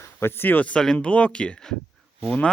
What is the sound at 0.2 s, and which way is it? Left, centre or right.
Speech, left.